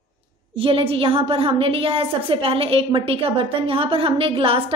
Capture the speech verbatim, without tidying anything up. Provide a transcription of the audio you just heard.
ये लें जी, यहाँ पर हमने लिया है सबसे पहले एक मिट्टी का बर्तन। यहाँ पर हमने ग्लास।